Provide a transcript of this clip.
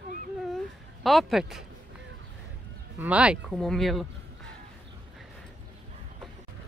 Opet. Majku mu milu.